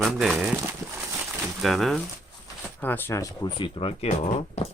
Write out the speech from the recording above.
한데 일단은 하나씩 하나씩 볼 수 있도록 할게요.